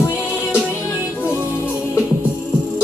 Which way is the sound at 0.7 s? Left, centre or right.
Left.